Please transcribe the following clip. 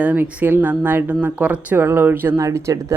മിക്സിയിൽ നന്നായിട്ടൊന്ന് കുറച്ച് വെള്ളം ഒഴിച്ചൊന്ന് അടിച്ചെടുത്ത്.